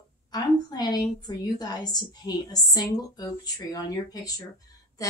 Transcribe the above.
I'm planning for you guys to paint a single oak tree on your picture.